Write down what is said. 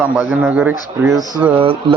Sambhajinagar express.